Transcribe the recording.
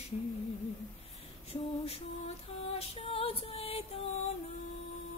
述说他赦罪大能。